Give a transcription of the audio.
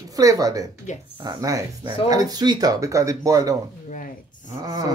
flavor then. Yes. Ah, nice, nice. So, and it's sweeter because it boiled down. Right. Ah.